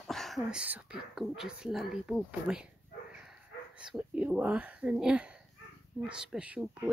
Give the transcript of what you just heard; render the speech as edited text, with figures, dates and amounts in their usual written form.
Oh, soppy, gorgeous, lolly boy. That's what you are, aren't you? You special boy.